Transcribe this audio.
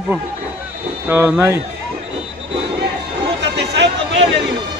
Adonai. Puta, te saco, no le digo.